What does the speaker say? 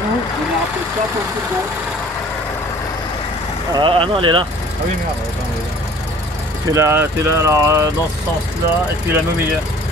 On aura peut-être ça pour le fourgon. Ah non, elle est là. Ah oui, merde, attends. Tu l'as alors dans ce sens-là et tu la mets au milieu.